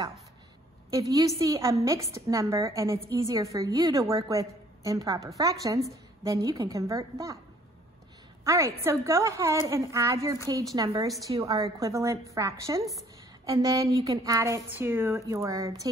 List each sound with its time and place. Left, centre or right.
0.8 s a woman's voice: centre
8.5 s speech: centre